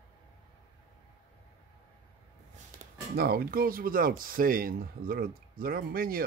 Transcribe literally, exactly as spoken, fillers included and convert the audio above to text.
Now, it goes without saying that there are many